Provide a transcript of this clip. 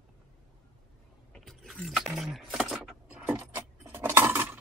Some more.